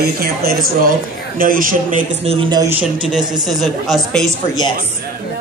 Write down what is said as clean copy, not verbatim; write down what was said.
You can't play this role. No, you shouldn't make this movie. No, you shouldn't do this. This is a space for yes.